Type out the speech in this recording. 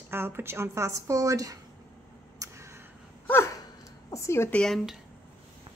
I'll put you on fast forward. Oh, I'll see you at the end.